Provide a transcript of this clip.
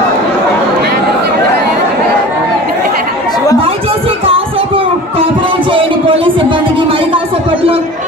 దయచేసి కాసేపు కోఆపరేట్ చేయండి పోలీస్ సిబ్బందికి. మరి కాసేపట్లో.